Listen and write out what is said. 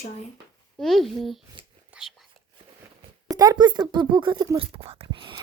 Угу. Нажимати. Тепер близько як морськ.